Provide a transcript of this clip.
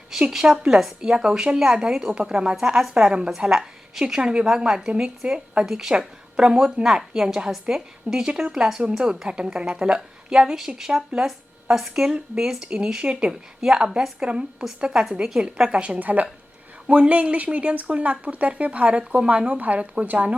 शिक्षा प्लस या कौशल्य आधारित उपक्रमाचा आज प्रारंभ झाला. शिक्षण विभाग माध्यमिकचे अधीक्षक प्रमोद नाट यांच्या हस्ते डिजिटल क्लासरूमचं उद्घाटन करण्यात आलं. यावेळी शिक्षा plus a skill based initiative या अभ्यासक्रम पुस्तकाचं देखील प्रकाशन झालं. मुंडले English medium school नागपूरतर्फे भारत को मानो, भारत को जानो.